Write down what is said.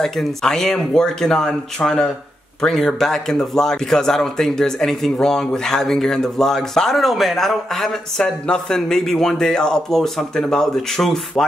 Seconds. I am working on trying to bring her back in the vlog because I don't think there's anything wrong with having her in the vlogs. But I don't know, man. I haven't said nothing. Maybe one day I'll upload something about the truth, why